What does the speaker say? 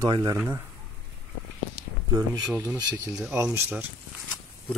Buğdaylarını görmüş olduğunuz şekilde almışlar.